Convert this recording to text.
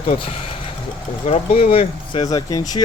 Тут зробили, все закінчили.